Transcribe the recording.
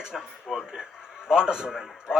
Okay. బాగుంటుంది చూడండి.